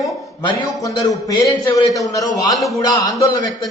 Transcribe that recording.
మరియు కొందరు పేరెంట్స్ ఎవరైతే ఉన్నారో వాళ్ళు కూడా ఆందోళన వ్యక్తం.